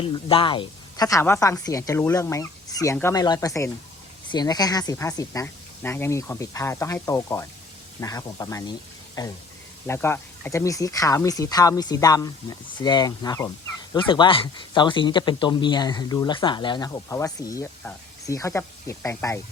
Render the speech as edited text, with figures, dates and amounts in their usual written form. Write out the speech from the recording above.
ได้ ถ้าถามว่าฟังเสียงจะรู้เรื่องไหม เสียงก็ไม่100%เสียงได้แค่50-50นะยังมีความผิดพลาดต้องให้โตก่อน นะครับผมประมาณนี้ เออ แล้วก็อาจจะมีสีขาวมีสีเทา มีสีดำสีแดงนะครับผม รู้สึกว่า สองสีนี้จะเป็นตัวเมียดูลักษณะแล้วนะครับผมเพราะว่าสีเขาจะเปลี่ยนแปลงไป